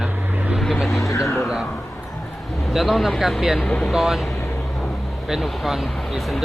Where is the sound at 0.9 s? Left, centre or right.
Left.